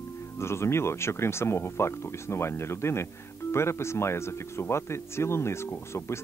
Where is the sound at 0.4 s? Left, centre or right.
Left.